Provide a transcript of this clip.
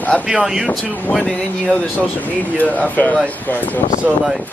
I be on YouTube more than any other social media, I feel like. Facts. So like.